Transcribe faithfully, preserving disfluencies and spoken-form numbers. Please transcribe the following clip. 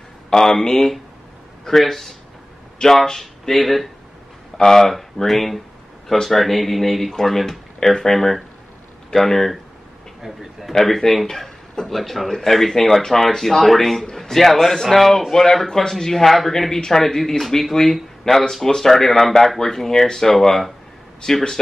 Uh, me, Chris, Josh, David, uh, Marine, Coast Guard, Navy, Navy, Corpsman, Airframer, Gunner, Everything. Everything. Electronics. Everything, electronics, Science. Boarding. So yeah, let us know whatever questions you have. We're gonna be trying to do these weekly now that school started and I'm back working here, so uh, super stoked.